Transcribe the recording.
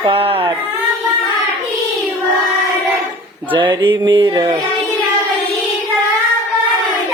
पाठ जरी मिर.